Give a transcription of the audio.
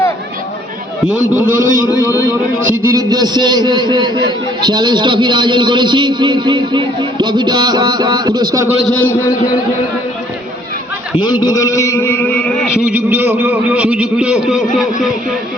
মন্টু দলুই স্মৃতির উদ্দেশ্যে চ্যালেঞ্জ ট্রফির আয়োজন করেছি। ট্রফিটা পুরস্কার করেছেন মন্টু দলুই সুযুক্ত।